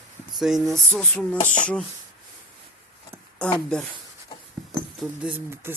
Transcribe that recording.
Цей насос у нас що? Абер. Тут десь.